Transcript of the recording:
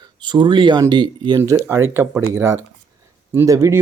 சுருளியாண்டி என்று அழைக்கப்படுகிறார். இந்த வீடியோ.